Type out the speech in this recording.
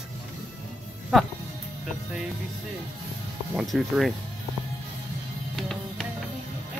Huh. That's ABC. 1, 2, 3.